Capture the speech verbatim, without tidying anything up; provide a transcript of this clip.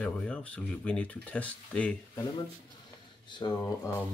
There we are. So we, we need to test the elements. So um,